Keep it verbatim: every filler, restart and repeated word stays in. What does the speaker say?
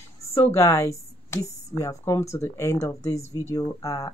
So guys, this we have come to the end of this video. Uh,